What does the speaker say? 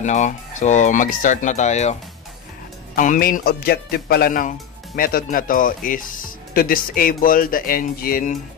No? So mag-start na tayo. Ang main objective pala ng method na to is to disable the engine.